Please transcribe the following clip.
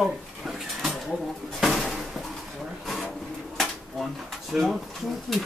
Okay. Hold on. All right. 1, 2. 1, 2, 3.